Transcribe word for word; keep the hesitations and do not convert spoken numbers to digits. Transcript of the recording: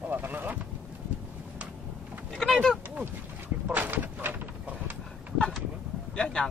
Oh, nggak kena lah. Ya, kena itu. Uh, kiper, kiper. Ini. Ya nyangkut.